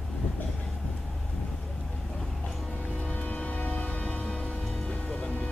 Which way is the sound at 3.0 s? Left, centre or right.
Left.